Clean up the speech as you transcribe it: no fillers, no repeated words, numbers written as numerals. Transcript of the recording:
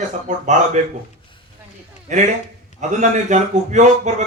Support ಬಹಳ ಬೇಕು. ಏನ್ ಹೇಳಿ, ಅದನ್ನ ನೀವು ಜನಕ್ಕೆ ಉಪಯೋಗ ಬರ್ಬೇಕು.